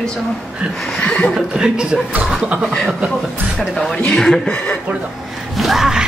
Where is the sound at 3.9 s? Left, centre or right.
Centre.